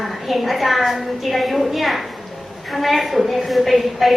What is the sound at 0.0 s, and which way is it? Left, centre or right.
A woman's voice, centre.